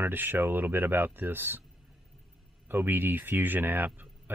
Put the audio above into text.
Wanted to show a little bit about this OBDFusion app.